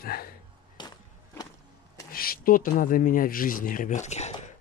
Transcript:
Что-то надо менять в жизни, ребятки.